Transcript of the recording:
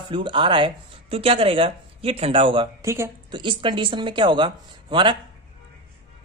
Fluid आ रहा है तो क्या करेगा, ये ठंडा होगा, ठीक है। तो इस कंडीशन में क्या होगा, हमारा।